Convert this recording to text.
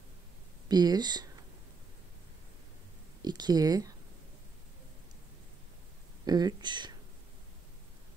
1, 2, 3.